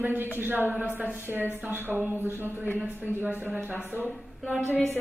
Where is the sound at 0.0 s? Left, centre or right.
Right.